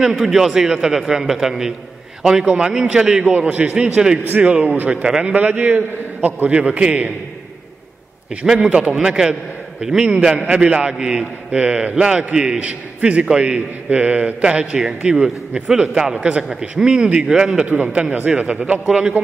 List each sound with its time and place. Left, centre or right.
0.0 s a man's voice: centre
2.4 s a man's voice: right
2.7 s a man's voice: centre
3.3 s a man's voice: right
3.8 s a man's voice: centre
5.0 s a man's voice: centre
5.3 s a man's voice: right
6.5 s a man's voice: right
8.4 s a man's voice: centre
18.1 s a man's voice: right